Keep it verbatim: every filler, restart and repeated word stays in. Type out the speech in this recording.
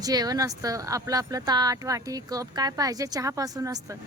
जेवण असतं, आपलं आपलं ताट, वाटी, कप काय पाहिजे चहापासून असतं.